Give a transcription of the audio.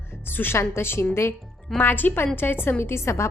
सुशांत शिंदे, माजी पंचायत समिती सभा.